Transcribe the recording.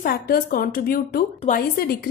Factors contribute to twice the decrease.